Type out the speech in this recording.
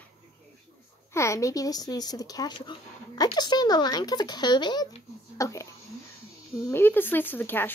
Huh, maybe this leads to the cash. I just stay in the line because of COVID? Okay. Maybe this leads to the cash.